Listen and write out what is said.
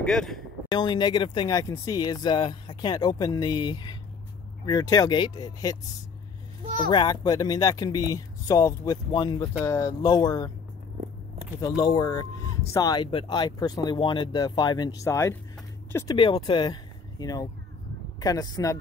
Good. The only negative thing I can see is I can't open the rear tailgate. It hits the rack, but I mean that can be solved with one with a lower side, but I personally wanted the 5-inch side just to be able to, you know, kind of snug.